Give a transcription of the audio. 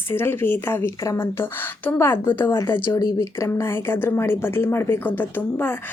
Serial ವೇದ ವಿಕ್ರಮ್ ಅಂತೂ ತುಂಬ ಅದ್ಭುತವಾದ ಜೋಡಿ. ವಿಕ್ರಮ್ನ ಹೇಗಾದರೂ ಮಾಡಿ ಬದಲು ಮಾಡಬೇಕು ಅಂತ ತುಂಬ.